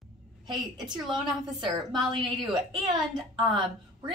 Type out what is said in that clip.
Hey, it's your loan officer, Molly Nadeau, and we're